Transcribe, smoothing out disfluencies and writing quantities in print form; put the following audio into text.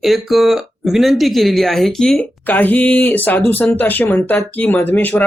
एक विनंती केलेली आहे की काही साधू संत असे म्हणतात की मधमेश्वरा.